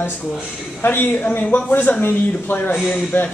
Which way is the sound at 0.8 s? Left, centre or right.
Left.